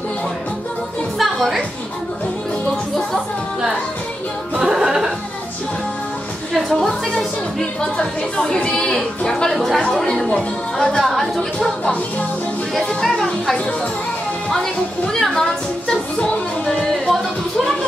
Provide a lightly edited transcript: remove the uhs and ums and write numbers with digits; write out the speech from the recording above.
거예요. 독사과를? 그래서 너 죽었어? 네. 야, 저거 찍은 씬 우리 맞아, 개인적으로 유리 양갈래 너무 잘 어울리는 것 같아. 맞아, 안쪽에 초록방. 우리가 색깔방 다 있었잖아. 아니 이거 고은이랑 나랑 진짜 무서웠는데. 맞아, 좀 소름.